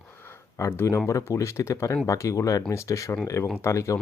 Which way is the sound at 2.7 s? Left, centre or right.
Left.